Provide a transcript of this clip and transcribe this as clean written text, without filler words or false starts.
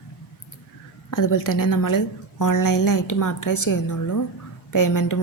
അതുപോലെ തന്നെ നമ്മൾ ഓൺലൈനിലായിട്ട് മാത്രമേ ചെയ്യുന്നുള്ളൂ. പേയ്മെൻറ്റ്.